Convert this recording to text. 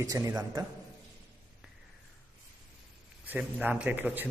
Kitchen ఇదంతా same దాంట్లో ఎట్లా వచ్చింది.